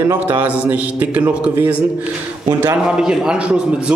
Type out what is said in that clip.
Noch, da ist es nicht dick genug gewesen. Und dann habe ich im Anschluss mit so